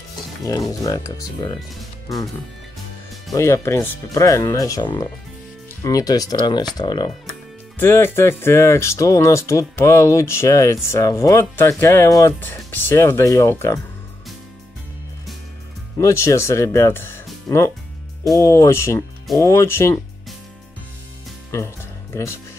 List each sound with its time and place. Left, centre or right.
0.4 s speech: centre
3.3 s speech: centre
16.0 s speech: centre
21.5 s music: centre